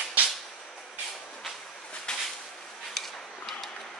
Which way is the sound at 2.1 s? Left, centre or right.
Left.